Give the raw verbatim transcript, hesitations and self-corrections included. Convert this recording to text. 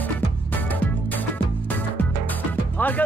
Arkadaşlar.